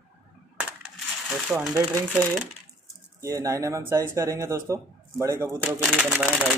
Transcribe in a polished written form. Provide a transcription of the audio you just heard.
दोस्तों 100 रिंग्स है ये 9 mm साइज़ का रिंग है दोस्तों, बड़े कबूतरों के लिए बनवाए भाई।